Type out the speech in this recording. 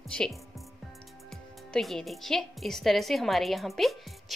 6। तो ये देखिए इस तरह से हमारे यहाँ पे 6।